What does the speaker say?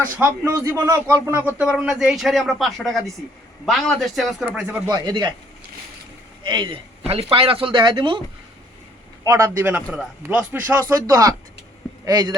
স্বপ্ন জীবনও কল্পনা করতে পারবেন না যে এই শাড়ি আমরা 500 টাকা দিছি। বাংলাদেশ চ্যালেঞ্জ করে প্রাইস। এবার বয় এদিকে আয়। এই যে খালি পায়ের আসল দেখাই দিমু, অর্ডার দিবেন আপনারা। ব্লাউজ পিস সহ 14 হাত। এই যে।